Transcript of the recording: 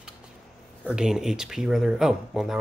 Or gain HP, rather. Oh, well, now